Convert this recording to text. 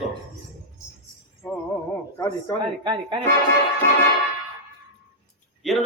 కానీ కానీ. కానీ కానీ.